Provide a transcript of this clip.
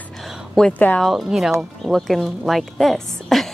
without, you know, looking like this.